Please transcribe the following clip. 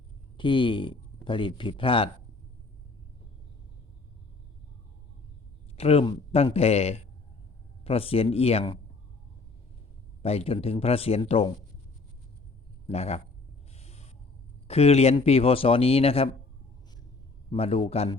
ที่ผลิตผิดพลาด เริ่มตั้งแต่ พระเศียรเอียง ไปจนถึงพระเศียรตรง นะครับ คือเหรียญปีพศนี้นะครับ มาดูกัน